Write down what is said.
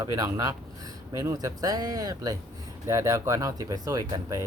พี่น้องเนาะ เมนูแซ่บๆเลย เดี๋ยวก่อนเฮาสิไปโซ้ยกันไป